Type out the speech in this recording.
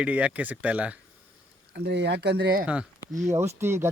ಯಾಕೆ ಸಿಗ್ತಾ ಇಲ್ಲ? ಅಂದರೆ ಯಾಕಂದರೆ ಈ ಔಷಧಿ.